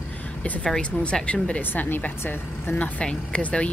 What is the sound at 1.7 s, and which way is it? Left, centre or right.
Speech, left.